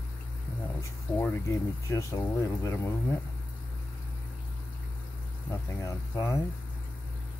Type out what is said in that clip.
And that was 4 that gave me just a little bit of movement. Nothing on 5.